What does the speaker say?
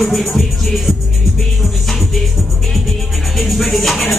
With bitches, and he's been on his hit list for a minute, and I think he's ready to handle.